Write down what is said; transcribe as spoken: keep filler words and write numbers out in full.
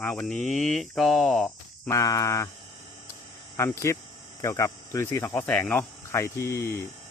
มาวันนี้ก็มา ทำคลิปเกี่ยวกับจุลินทรีย์สังเคราะห์แสงเนาะใครที่